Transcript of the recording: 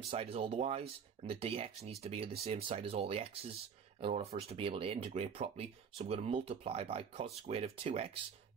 Side as all the y's, and the dx needs to be on the same side as all the x's in order for us to be able to integrate properly. So we're going to multiply by cos squared of 2x.